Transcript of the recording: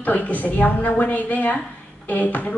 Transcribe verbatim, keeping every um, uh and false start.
Y que sería una buena idea eh, tener.